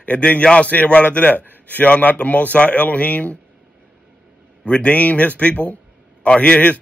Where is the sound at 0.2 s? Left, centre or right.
Left.